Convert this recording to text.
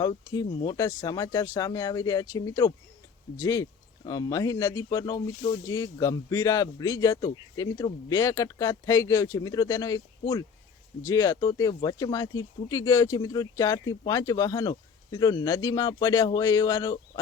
સૌથી મોટા સમાચાર સામે આવી રહ્યા છે મિત્રો. જે મહી નદી પરનો મિત્રો જે ગંભીરા બ્રિજ હતો તે મિત્રો બે કટકા થઈ ગયો છે. મિત્રો, તેનો એક પુલ જે હતો તે વચમાંથી તૂટી ગયો છે. મિત્રો, 4થી 5 વાહનો મિત્રો નદીમાં પડ્યા હોય એવાનો.